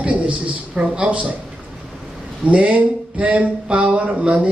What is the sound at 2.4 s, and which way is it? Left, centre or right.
Speech, right.